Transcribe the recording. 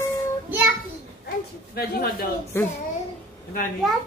Yeah. Veggie hot dogs.